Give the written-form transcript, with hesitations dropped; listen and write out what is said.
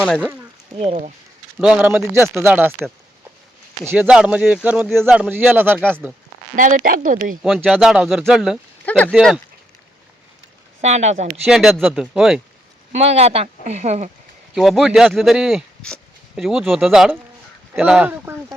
म्हणायचं. बरोबर. डोंगरामध्ये जास्त झाडं असतात. हे झाड म्हणजे करवंदीचं झाड म्हणजे येलासारखं असतं. दादा टाकतो तुझी. कोणत्या झाडावर जर चढलं तर ते सांडाव सांड. शेंड्यात जातं होय. मग आता. किंवा बुटी असली तरी म्हणजे उच होतं झाड त्याला.